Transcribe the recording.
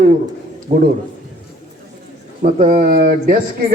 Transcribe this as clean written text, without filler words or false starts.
ಊರು ಗುಡೂರು. ಮತ್ತು ಡೆಸ್ಕಿಗೆ.